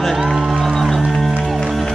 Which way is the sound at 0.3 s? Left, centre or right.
Centre.